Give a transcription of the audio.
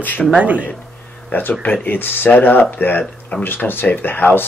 The money. Wanted. That's what, but it's set up that, I'm just going to say if the house